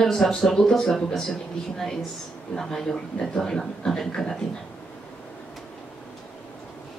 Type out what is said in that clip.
Números absolutos, la población indígena es la mayor de toda la América Latina.